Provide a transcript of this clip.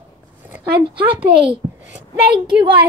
I'm happy. Thank you guys.